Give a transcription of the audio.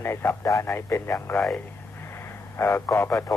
ในสัปดาห์ไหนเป็นอย่างไร ก่อปฐ